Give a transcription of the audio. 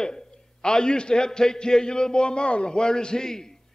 I used to help take care of your little boy Marlon. Where is he?